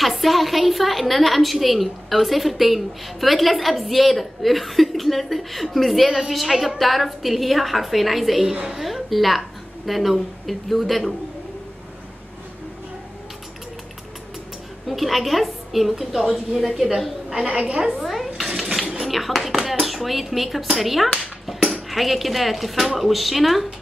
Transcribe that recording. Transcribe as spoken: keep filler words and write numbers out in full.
حاساها خايفة ان أنا امشي تاني أو أسافر تاني، فبقت لازقه بزيادة، بقت لازقه بزيادة، مفيش حاجة بتعرف تلهيها حرفيا. عايزه إيه؟ لا ده no، ال blue ده no. ممكن اجهز؟ يعني ممكن تقعدي هنا كده أنا اجهز. يعني أحط كده شوية ميك اب سريع، حاجة كده تفوق وشنا.